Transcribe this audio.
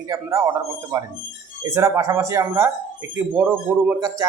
আপনারা অর্ডার করতে পারেন। এছাড়া পাশাপাশি আমরা একটি বড় গরু মার্কা।